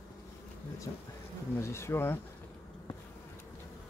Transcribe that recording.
Tiens, un peu de moisissure là.